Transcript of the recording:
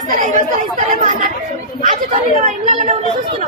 ఇస్తారేమో అన్నట్టు ఆశతో ఇళ్ళలోనే ఉండి చూస్తున్నాం.